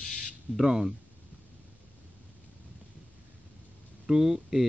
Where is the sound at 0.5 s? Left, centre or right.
Centre.